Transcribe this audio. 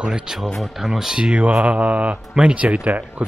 これ超楽しいわ。毎日やりたい。子